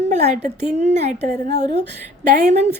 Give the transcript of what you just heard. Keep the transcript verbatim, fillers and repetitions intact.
സിമ്പിളായിട്ട് തിന്നായിട്ട് വരുന്ന ഒരു ഡയമണ്ട്.